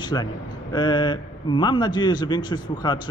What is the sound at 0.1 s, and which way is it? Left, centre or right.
A man's voice, centre.